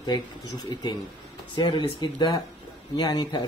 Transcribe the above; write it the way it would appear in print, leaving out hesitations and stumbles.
محتاج تشوف إيه تاني. سعر ال skate ده يعني.